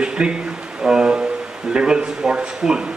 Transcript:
District level sports school.